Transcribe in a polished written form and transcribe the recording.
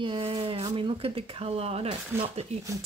Yeah, I mean, look at the colour. Not that you can